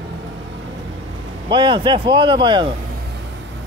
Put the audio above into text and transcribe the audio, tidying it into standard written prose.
Baiano, você é foda, baiano.